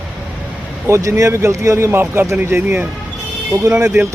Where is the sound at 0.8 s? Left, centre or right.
Right.